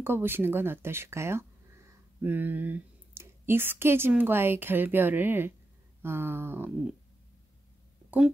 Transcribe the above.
꿈꿔보시는 건 어떠실까요? 익숙해짐과의 결별을.